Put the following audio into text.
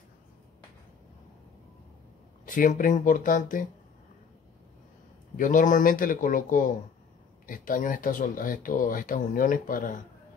Siempre es importante. Yo normalmente le coloco estaños a estas uniones para